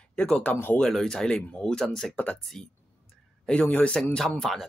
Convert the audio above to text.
一個咁好嘅女仔，你唔好好珍惜不特止，你仲要去性侵犯人。